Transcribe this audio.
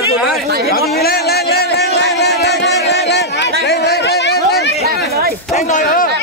แรงแรงแรงแรงแรงแรงแรงแรงแรงแรงแรงแรงแรงแรงหน่อยเออ